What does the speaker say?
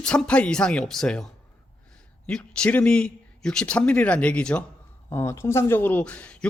3파이 이상이 없어요. 지름이 63mm란 얘기죠. 통상적으로